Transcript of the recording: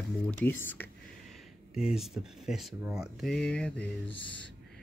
More disc. There's the professor right there. There's